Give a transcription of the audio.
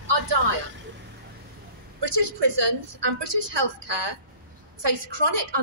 Are dire. British prisons and British healthcare face chronic.